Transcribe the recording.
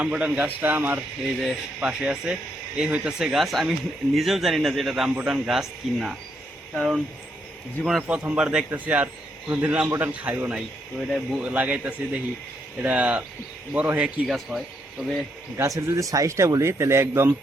Rambutan গাছটা আমার এই যে পাশে আছে, এই হইতেছে গাছ। আমি নিজেও জানি না যে এটা রামবুটান গাছ কি না, কারণ জীবনের প্রথমবার দেখতেছি আর কোনোদিন রামবুটান খাইও নাই। তো এটা লাগাইতেছি, দেখি এটা বড় হয়ে কি গাছ হয়। তবে গাছের যদি সাইজটা বলি তাহলে একদম